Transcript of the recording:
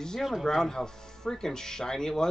You see on the ground how freaking shiny it was?